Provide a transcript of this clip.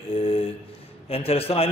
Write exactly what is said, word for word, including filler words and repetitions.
E, enteresan aynı.